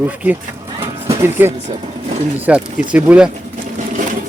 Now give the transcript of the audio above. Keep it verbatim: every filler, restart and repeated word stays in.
Рушки. Скільки? сімдесят. І цибуля?